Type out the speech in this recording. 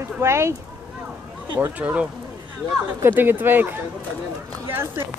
Güey. Poor turtle. Good thing it's fake.